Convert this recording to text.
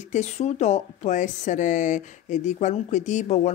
Il tessuto può essere di qualunque tipo,